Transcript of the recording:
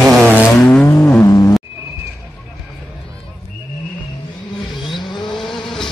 (no speech)